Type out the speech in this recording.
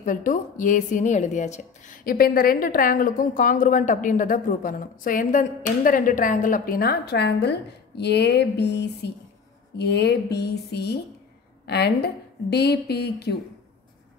Equal to ஏசின்னு எழுதியாச்சு. இப்போ இந்த ரெண்டு ட்ரையாங்கிளுக்கும் காங்க்ருவன்ட் அப்படின்றத ப்ரூவ் பண்ணணும். ஸோ எந்த ரெண்டு ட்ரையாங்கிள் அப்படின்னா triangle ABC and DPQ.